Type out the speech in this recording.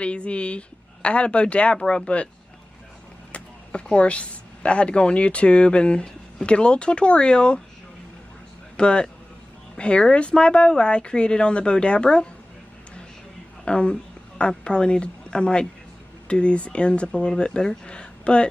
Easy. I had a Bowdabra, but of course I had to go on YouTube and get a little tutorial. But here is my bow I created on the Bowdabra. I probably need to, I might do these ends up a little bit better. But